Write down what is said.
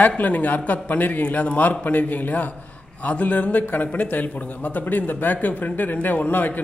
பேக்கில் நீங்கள் அர்க்காத் பண்ணியிருக்கீங்களா, அந்த மார்க் பண்ணியிருக்கீங்க இல்லையா, அதுலேருந்து கனெக்ட் பண்ணி தையல் போடுங்க. மற்றபடி இந்த பேக்கு ஃப்ரண்ட்டு ரெண்டே ஒன்றா வைக்கணும்.